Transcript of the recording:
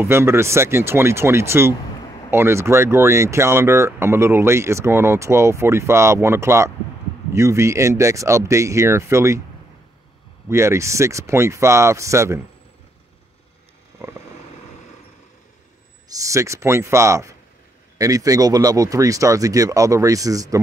November the 2nd, 2022, on this Gregorian calendar. I'm a little late. It's going on 12:45, 1 o'clock. UV index update here in Philly. We had a 6.57. 6.5. Anything over level 3 starts to give other races the